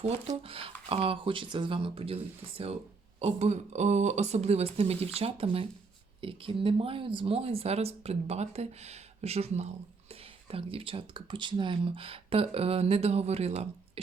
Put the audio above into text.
Фото, а хочеться з вами поділитися, особливо з тими дівчатами, які не мають змоги зараз придбати журнал. Так, дівчатка, починаємо. Та не договорила.